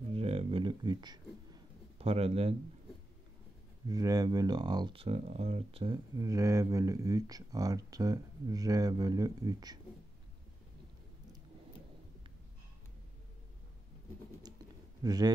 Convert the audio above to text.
R bölü 3 paralel R bölü 6 artı R bölü 3 artı R bölü 3. R.